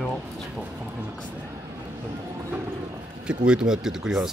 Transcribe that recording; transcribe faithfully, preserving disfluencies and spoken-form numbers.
をちょっとこのフェニックスでどうにか克服できれば。結構ウエイトもやってて、栗原さん。